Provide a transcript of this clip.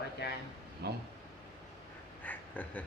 อาจารย์ เนาะ